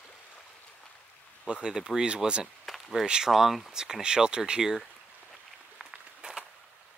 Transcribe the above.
Luckily the breeze wasn't very strong. It's kind of sheltered here.